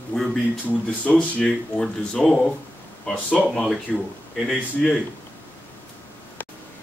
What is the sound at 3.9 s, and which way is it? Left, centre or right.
Speech, centre.